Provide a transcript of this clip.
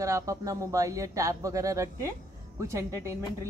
अगर आप अपना मोबाइल या टैब वगैरह रख के कुछ एंटरटेनमेंट।